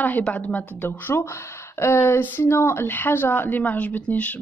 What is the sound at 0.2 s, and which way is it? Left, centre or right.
Speech, centre.